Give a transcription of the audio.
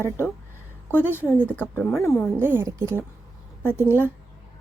வரட்டும். கொதிச்சு வந்ததுக்கப்புறமா நம்ம வந்து இறக்கிடலாம். பார்த்திங்களா?